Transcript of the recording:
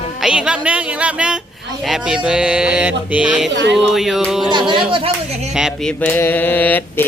เอาอีกรอบนึง อีกรอบนึง Happy birthday to you. Happy birthday.